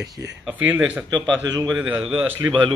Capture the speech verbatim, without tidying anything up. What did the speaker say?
देखिए। अब फील देख सकते हो, पास से जूम करके दिखा सकते हो, असली भालू।